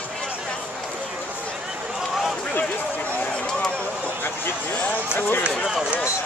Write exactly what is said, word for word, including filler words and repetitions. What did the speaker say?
It really gets to you, man. You pop up after getting hit. Absolutely.